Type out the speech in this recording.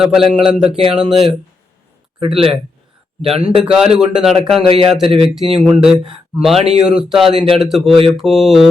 ഫലങ്ങൾ എന്തൊക്കെയാണെന്ന് കേട്ടില്ലേ? രണ്ട് കാലുകൊണ്ട് നടക്കാൻ കഴിയാത്തൊരു വ്യക്തിനെയും കൊണ്ട് മാണിയൂർ ഉസ്താദിന്റെ അടുത്ത് പോയപ്പോ.